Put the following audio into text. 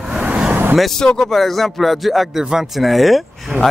Mais soko par exemple azwi acte de vente na ye.